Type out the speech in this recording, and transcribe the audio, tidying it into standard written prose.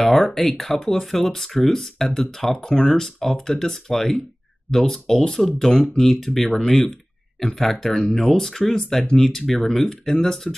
There are a couple of Phillips screws at the top corners of the display. Those also don't need to be removed. In fact, there are no screws that need to be removed in this tutorial.